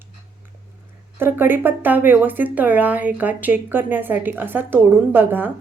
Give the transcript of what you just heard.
तर कढीपत्ता व्यवस्थित तळला आहे का चेक करण्यासाठी असा तोडून बघा.